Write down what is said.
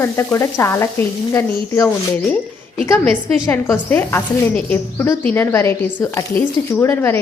అంతా కూడా చాలా క్లీన్గా నీట్గా ఉండేది. ఇక మెస్ విషయానికి వస్తే అసలు నేను ఎప్పుడూ తినని varieties, at least చూడని.